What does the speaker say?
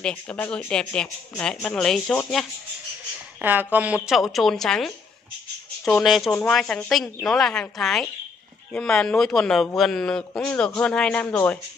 Đẹp các bác ơi, đẹp đẹp. Đấy, bác lấy chốt nhá. Còn một chậu chồn trắng. Chồn này chồn hoa trắng tinh, nó là hàng Thái. Nhưng mà nuôi thuần ở vườn cũng được hơn 2 năm rồi.